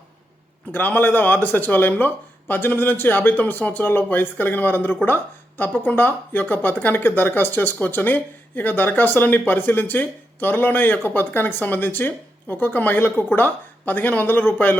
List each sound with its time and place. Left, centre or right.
0.7 s speech: left